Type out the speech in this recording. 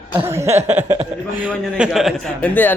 Pwede bang iwan nyo na yung gamit sa amin? Hindi.